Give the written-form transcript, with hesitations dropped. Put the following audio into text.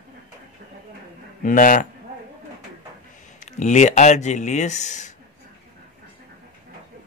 না। লিআজলিস।